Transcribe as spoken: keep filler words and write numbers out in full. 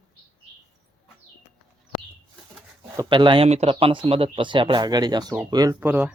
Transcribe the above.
તો પહેલાં અહીંયા મિત્ર આપવાના છે મદદ, પછી આપણે આગળ જઈશું વેલ પરવા.